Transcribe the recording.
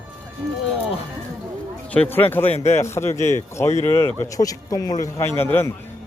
저희 플랜카드인데 하도 이게 거위를 그 초식 동물로 생각하는 인간들은.